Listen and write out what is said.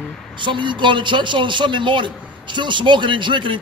Some of you going to church on Sunday morning, still smoking and drinking and